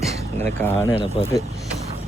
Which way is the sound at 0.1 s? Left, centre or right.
Centre.